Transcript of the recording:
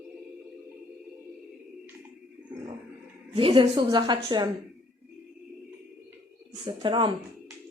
No. W jeden słup zahaczyłem. Z trąb.